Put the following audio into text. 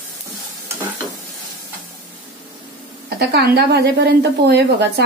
आता कांदा भाजेपर्यंत पोहे बघा.